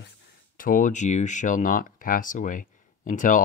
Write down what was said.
told you shall not pass away until